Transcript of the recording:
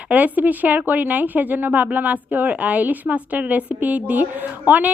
Recipe share করি নাই, সেজন্য ভাবলাম আজকে ইলিশ মাছটার রেসিপি দিই। অনেক।